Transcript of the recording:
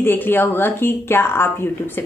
देख लिया होगा कि क्या आप YouTube से।